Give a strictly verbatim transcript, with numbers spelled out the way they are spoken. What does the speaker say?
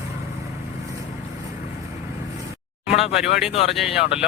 നമ്മുടെ പരിപാടി എന്ന് പറഞ്ഞു കഴിഞ്ഞാൽ ഉണ്ടല്ലോ.